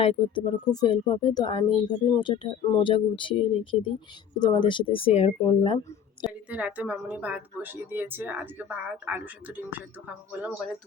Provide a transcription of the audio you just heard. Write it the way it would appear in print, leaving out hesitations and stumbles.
Try করতে পারো, খুব হেল্প হবে। তো আমি এইভাবেই মোজা গুছিয়ে রেখে দিই, তো তোমাদের সাথে শেয়ার করলাম। বাড়িতে রাতে মামুনি ভাত বসিয়ে দিয়েছে। আজকে ভাত আলু সেদ্ধ ডিম সেদ্ধ খাবো বললাম। ওখানে।